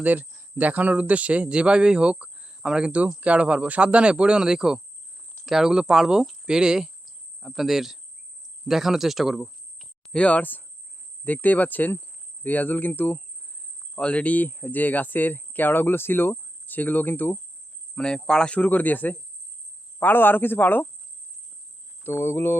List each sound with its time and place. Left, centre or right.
0.0 s a man's voice: right; by 9.8 s centre
10.1 s speech: left
13.9 s speech: left
17.9 s speech: centre
18.5 s speech: left
22.0 s speech: left